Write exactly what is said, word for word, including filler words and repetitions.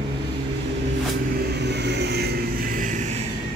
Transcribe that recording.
(no speech)